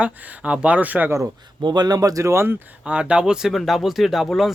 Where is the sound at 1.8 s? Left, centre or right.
Right.